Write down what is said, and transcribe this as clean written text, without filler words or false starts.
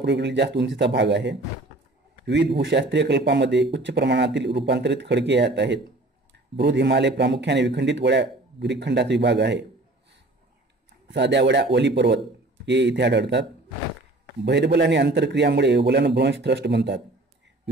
पूर्वेकडील जास्त उंचीचा भाग आहे. विविध भूशास्त्रीय कल्पामध्ये उच्च प्रमाणातील रूपांतरित खडके यात आहेत. बृहद हिमालय प्रामुख्याने विखंडित वड्या ग्रीक खंडाचा विभाग आहे. साध्या वड्या वली पर्वत हे इथे आढळतात. बहिर्बल आणि आंतरक्रियामुळे वलनभ्रंश थ्रस्ट बनतात.